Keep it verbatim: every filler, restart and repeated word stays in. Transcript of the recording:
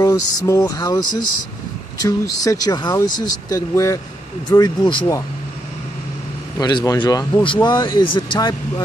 Small houses to such a houses that were very bourgeois. What is bourgeois? Bourgeois is a type.